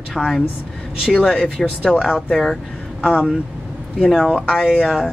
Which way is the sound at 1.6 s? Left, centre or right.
Centre.